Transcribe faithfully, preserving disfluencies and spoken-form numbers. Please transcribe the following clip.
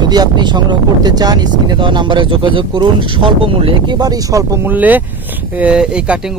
যদি আপনি সংগ্রহ করতে চান, স্ক্রিনে দেওয়া নাম্বারে যোগাযোগ করুন। স্বল্প মূল্যে, একেবারেই স্বল্প মূল্যে এই কাটিং।